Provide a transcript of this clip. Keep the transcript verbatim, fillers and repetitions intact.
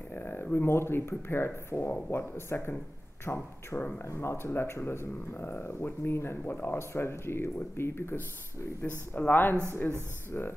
uh, remotely prepared for what a second Trump term and multilateralism uh, would mean and what our strategy would be, because this alliance is uh,